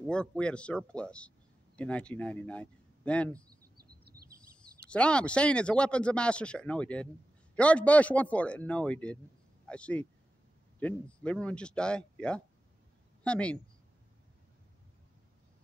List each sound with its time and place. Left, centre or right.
0.0 s speech: centre
3.7 s bird vocalization: right
4.7 s speech: centre